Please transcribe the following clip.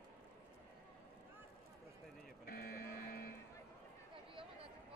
Просто.